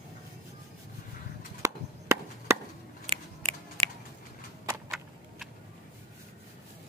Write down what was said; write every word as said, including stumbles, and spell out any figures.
(no speech)